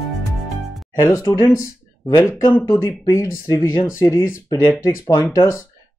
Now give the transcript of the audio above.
Hello students, welcome to the Paeds revision series Pediatrics Pointers.